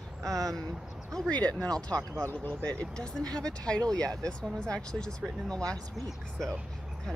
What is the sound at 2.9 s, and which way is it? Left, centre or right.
Speech, centre.